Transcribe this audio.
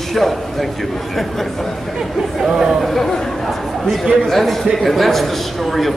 Shut. Thank you. He gave us any ticket. And that's the story of.